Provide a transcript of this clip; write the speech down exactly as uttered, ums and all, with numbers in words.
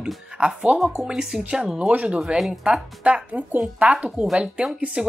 A forma como ele sentia nojo do velho, tá, tá em contato com o velho, tendo que segurar.